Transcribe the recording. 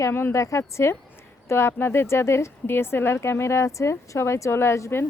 কেমন দেখাচ্ছে। তো আপনাদের যাদের DSLR camera আছে সবাই চলে আসবেন।